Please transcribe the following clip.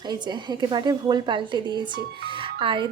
এই যে একেবারে ভোল পাল্টে দিয়েছি। আর।